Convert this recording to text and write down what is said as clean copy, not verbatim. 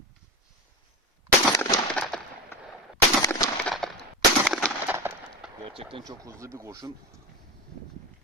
Gerçekten çok hızlı bir kurşun.